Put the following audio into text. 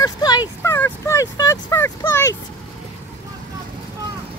First place, folks, first place.